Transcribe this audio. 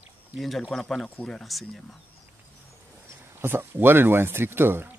Yeye ndio alikuwa anapana cours ya renseignement. Sasa wale ni wa instructeur.